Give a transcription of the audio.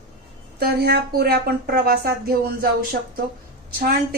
तर ह्या पुऱ्या आपण प्रवासात घेऊन जाऊ शकतो. छान.